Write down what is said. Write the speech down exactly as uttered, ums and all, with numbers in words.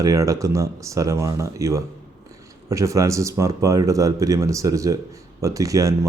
അടക്കുന്ന സ്ഥലമാണ് ഇവ. പക്ഷേ ഫ്രാൻസിസ് മാർപ്പാപ്പയുടെ താല്പര്യമനുസരിച്ച് വത്തിക്കാൻ.